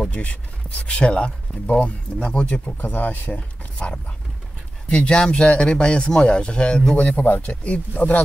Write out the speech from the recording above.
Gdzieś w skrzelach, bo na wodzie pokazała się farba. Wiedziałem, że ryba jest moja, że długo nie powalczy. I od razu.